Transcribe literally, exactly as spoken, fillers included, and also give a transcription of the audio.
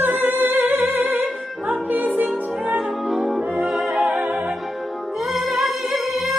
Ma chi sincero con me,